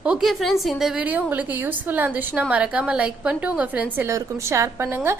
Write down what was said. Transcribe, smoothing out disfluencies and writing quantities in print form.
Okay friends, இந்த video உங்களுக்கு யூஸ்ஃபுல்லாக இருந்துச்சுன்னா மறக்காம லைக் பண்ணிட்டு உங்கள் ஃப்ரெண்ட்ஸ் எல்லோருக்கும் ஷேர் பண்ணுங்க.